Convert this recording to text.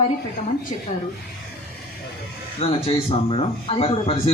పెట్టమని చెప్పారు. ఖచ్చితంగా చేయిస్తాం మేడం. అది కూడా. పరిశీలి.